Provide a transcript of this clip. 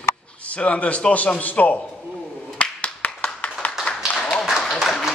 78-100.